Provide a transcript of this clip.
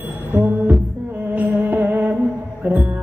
ผมแสนกรา